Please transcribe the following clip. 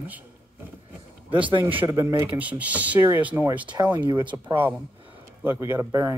This thing should have been making some serious noise telling you it's a problem. Look, we got a bearing.